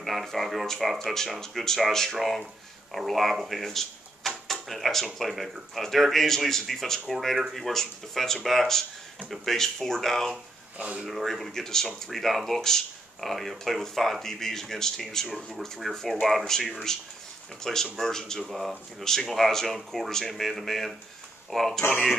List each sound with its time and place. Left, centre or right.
0.0 s speech: centre
3.3 s drawer open or close: centre
5.2 s speech: centre
10.8 s speech: right
11.1 s speech: centre
15.2 s speech: centre
15.9 s speech: centre
18.4 s speech: centre